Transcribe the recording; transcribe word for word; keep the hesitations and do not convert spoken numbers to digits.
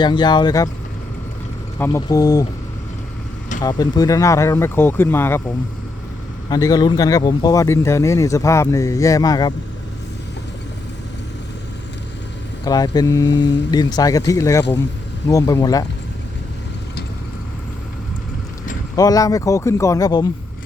อย่างยาวเลยครับ เอามาปู อ่าเป็นพื้นระนาดให้รถแมคโครขึ้นมาครับผม อันนี้ก็ลุ้นกันครับผมเพราะว่าดินแถวนี้นี่สภาพนี่แย่มากครับ กลายเป็น ดินทรายกะทิเลยครับผมน่วมไปหมดแล้ว ก็ลากแมคโครขึ้นก่อนครับผม